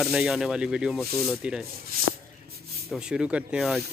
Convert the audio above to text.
हर नई आने वाली वीडियो मौसूल होती रहे। तो शुरू करते हैं आज।